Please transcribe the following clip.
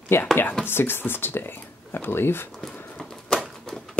Yeah, 6th is today, I believe.